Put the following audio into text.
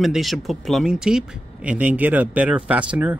And they should put plumbing tape and then get a better fastener.